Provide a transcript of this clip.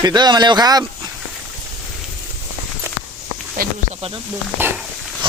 ปีเตอร์มาเร็วครับ ไปดูสับปะรดดู